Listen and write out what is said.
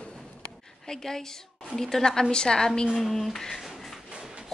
Hi guys! Dito na kami sa aming